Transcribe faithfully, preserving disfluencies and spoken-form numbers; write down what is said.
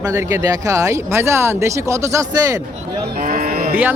আপনাদেরকে দেখাই। ভাইজান, দেশি কত চাচ্ছেন? বিয়াল্লিশ।